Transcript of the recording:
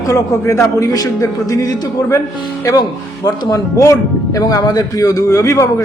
লক্ষ ক্রেতা পরিবেশকদের প্রতিনিধিত্ব করবেন এবং বর্তমান বোর্ড এবং আমাদের প্রিয় দুই অভিভাবকের।